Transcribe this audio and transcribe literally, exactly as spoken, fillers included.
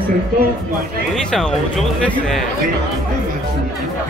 お兄さんお上手ですね。